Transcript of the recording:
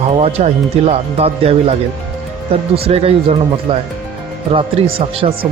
भावाच्या हिमतीला दाद द्यावी लागेल. तर दुसऱ्या एका युजरनं म्हटलं आहे, रात्री साक्षात.